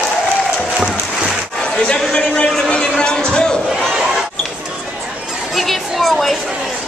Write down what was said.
Is everybody ready to begin round two? You get four away from him.